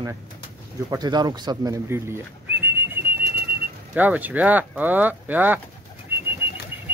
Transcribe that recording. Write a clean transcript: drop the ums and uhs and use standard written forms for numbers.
है जो पट्टेदारों के साथ मैंने ब्रीड ली है। क्या बच्चे ब्याह।